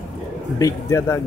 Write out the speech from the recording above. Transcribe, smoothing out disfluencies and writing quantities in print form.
Big Dada.